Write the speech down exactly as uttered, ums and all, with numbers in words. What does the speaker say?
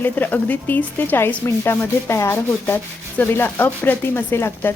तर अगदी तीस ते चाळीस मिनिटांमध्ये तयार होतात. चवीला अप्रतिम असे लागतात.